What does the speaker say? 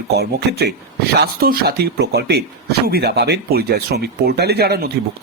কর্মক্ষেত্রে স্বাস্থ্য সাথী প্রকল্পের সুবিধা পাবেন পরিযায়ী শ্রমিক পোর্টালে যারা নথিভুক্ত।